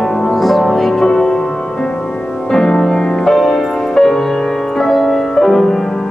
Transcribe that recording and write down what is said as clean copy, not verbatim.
We dream.